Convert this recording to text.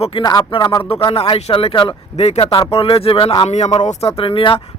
কিনা আপনার আমার দোকানে আইসা লেখা দেখা তারপরে লয়ে যাবেন। আমি আমার ওস্তাদরে নিয়ে।